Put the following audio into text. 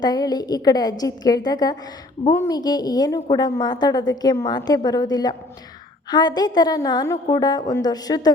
ಹೇಳಿ ಈ ಕಡೆ ಅಜ್ಜಿ ಕೇಳಿದಾಗ ಭೂಮಿಗೆ ಏನು ಕೂಡ ಮಾತಾಡೋದಕ್ಕೆ ಮಾತೇ ಬರೋದಿಲ್ಲ. ಅದೇ ಥರ ನಾನು ಕೂಡ ಒಂದು ವರ್ಷ.